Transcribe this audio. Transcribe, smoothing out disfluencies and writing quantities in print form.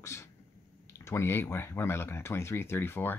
28, what am I looking at? 23, 34.